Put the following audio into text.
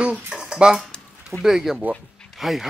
ബാ, ഫുഡ് കഴിക്കാൻ പോവാം. ഹായ്.